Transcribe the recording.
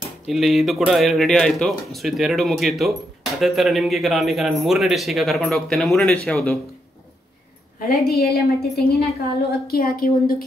ಇಲ್ಲಿ ಇದು ಕೂಡ ರೆಡಿ ಆಯಿತು. ಸೊ ಇದು ಎರಡು ಮುಗೀತು. ಅದೇ ಥರ ನಿಮ್ಗೆ ಈಗ ನಾನು ಮೂರನೇ ಡಿಶ್ ಈಗ ಕರ್ಕೊಂಡು ಹೋಗ್ತೇನೆ. ಮೂರನೇ ಡಿಶ್ ಯಾವುದು? ಹಳದಿ ಎಲೆ ಮತ್ತು ತೆಂಗಿನಕಾಳು ಅಕ್ಕಿ ಹಾಕಿ ಒಂದು.